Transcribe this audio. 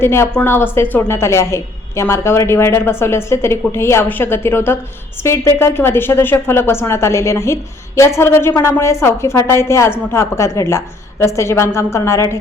पद्धतीने अपूर्ण अवस्थेत सोडण्यात आले आहे. या मार्गावर डिव्हायडर बसवले असले तरी कुठेही आवश्यक गतिरोधक, स्पीड ब्रेकर किंवा दिशादर्शक फलक बसवण्यात आलेले नाहीत. याच हलगर्जीपणामुळे सावकी फाटा येथे आज मोठा अपघात घडला. रस्त्याचे बांधकाम करणाऱ्या.